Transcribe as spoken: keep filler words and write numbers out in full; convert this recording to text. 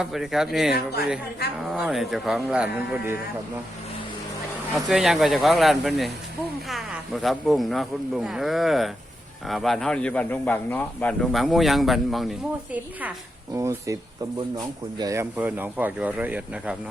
สวัสดีครับนี่พอดีอ๋อนี่เจ้าของร้านมันพอดีนะครับเนาะเอาซื้อหยังก็เจ้าของร้านเพิ่นนี่ บุ้งค่ะ บ่ครับบุ้งเนาะคุณบุ้งเอออ่าบ้านเฮานี่อยู่บ้านดงบังเนาะบ้านดงบังหมู่หยังบ้านหมองนี่ หมู่สิบค่ะ หมู่สิบตำบลหนองขุนใหญ่อำเภอหนองพอกจังหวัดร้อยเอ็ดนะครับเนาะ.